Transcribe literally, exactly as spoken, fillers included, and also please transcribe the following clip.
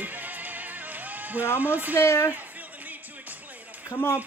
We're almost there. Come on.